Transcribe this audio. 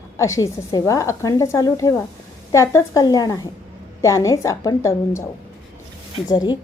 अशीच सेवा अखंड चालू ठेवा, त्यातच कल्याण आहे. त्यानेच आपण तरून जाऊ. जरी.